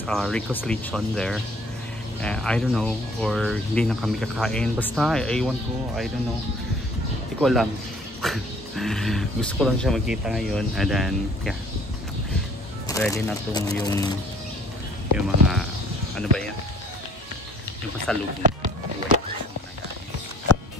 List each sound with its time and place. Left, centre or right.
0.0 s speech: centre
7.3 s speech: centre
12.8 s speech: centre
15.1 s speech: centre
18.1 s speech: centre
18.4 s speech: right